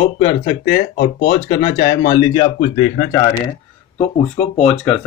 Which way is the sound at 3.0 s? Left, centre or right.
Centre.